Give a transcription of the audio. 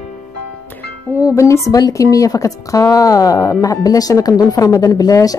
وبالنسبة للكميه فكتبقى بلاش، أنا كنظن في رمضان بلاش.